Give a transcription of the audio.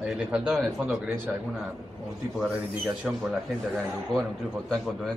¿Le faltaba en el fondo, crees, un tipo de reivindicación con la gente acá en Ducón, un triunfo tan contundente?